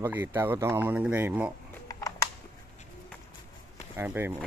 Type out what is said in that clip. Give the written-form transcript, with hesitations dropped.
Pakita ko tong amo nang ginahimo. Ay, pahimo.